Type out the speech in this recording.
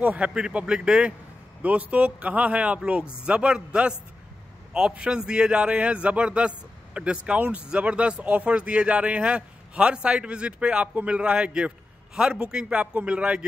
Happy Republic day. दोस्तों कहाँ हैं आप लोग? ज़बरदस्त ऑप्शंस दिए जा रहे हैं, ज़बरदस्त डिस्काउंट्स, ज़बरदस्त ऑफर्स दिए जा रहे हैं। हर साइट विजिट पे आपको मिल रहा है गिफ्ट, हर बुकिंग पे आपको मिल रहा है।